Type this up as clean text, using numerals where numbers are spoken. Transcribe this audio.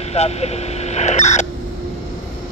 Stop.